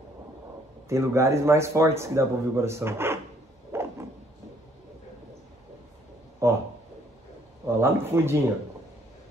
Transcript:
Tem lugares mais fortes que dá pra ouvir o coração. Ó. Ó, lá no fundinho.